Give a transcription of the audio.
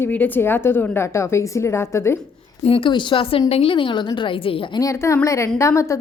Video ചെയ്യാത്തത് കൊണ്ടാട്ടോ ഫേസിലിടാത്തത്. നിങ്ങൾക്ക് വിശ്വാസം ഉണ്ടെങ്കിൽ നിങ്ങളൊന്ന് ട്രൈ ചെയ്യുക. ഇനി അടുത്ത നമ്മളെ രണ്ടാമത്തത്.